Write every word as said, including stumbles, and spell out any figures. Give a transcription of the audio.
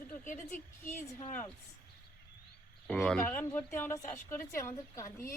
দুটো কেটেছি, কি ঝাঁজ। বাগান ভর্তি আমরা চাষ করেছি, আমাদের কাঁদিয়ে।